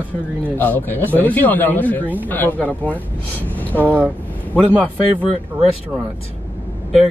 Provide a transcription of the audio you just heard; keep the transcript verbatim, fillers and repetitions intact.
Favorite green is. Oh, okay. That's fair. If you don't know, that's fair. Green. You both got a point. Uh, what is my favorite restaurant? Eric.